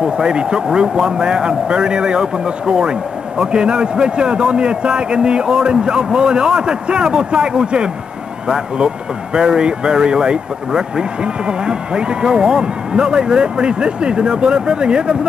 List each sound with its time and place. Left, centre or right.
0.0 s a man's voice: right